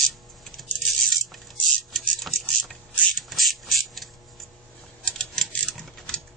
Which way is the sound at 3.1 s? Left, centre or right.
Centre.